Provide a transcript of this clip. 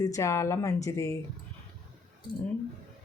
చాలా మంచిది.